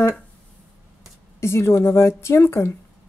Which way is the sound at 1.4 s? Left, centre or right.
Left.